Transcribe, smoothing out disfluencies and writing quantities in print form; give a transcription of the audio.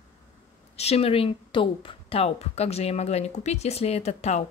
Shimmering Taupe. Taupe. Как же я могла не купить, если это taupe?